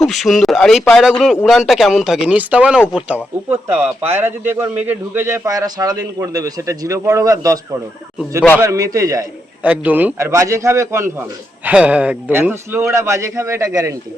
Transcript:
খুব সুন্দর। আর এই পায়রাগুলোর উড়ানটা কেমন থাকে, নিচ তাওয়া না উপর তাওয়া? উপর তাওয়া। পায়রা যদি একবার মেঘে ঢুকে যায়, পায়রা সারাদিন করে দেবে, সেটা 0 পড় হোক আর 10 পড় হোক, যদি একবার মেতে যায়। একদমই। আর বাজে খাবে কনফার্ম। হ্যাঁ, একদমই। এত স্লো ওরা বাজে খাবে, এটা গ্যারেন্টি।